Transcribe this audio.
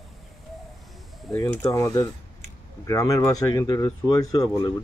এটা কিন্তু আমাদের গ্রামের ভাষায় কিন্তু এটা চুয়াই চুয়া বলে।